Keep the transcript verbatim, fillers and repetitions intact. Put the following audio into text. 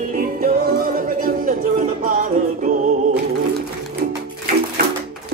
Leprechauns dancer in a pot of gold.